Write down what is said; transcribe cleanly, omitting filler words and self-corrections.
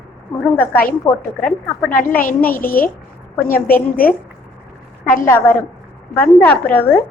முருங்கைக்காயும் போட்டுக்கிறேன். அப்போ நல்லா எண்ணெயிலேயே கொஞ்சம் வெந்து நல்லா வரும். வந்த பிறகு.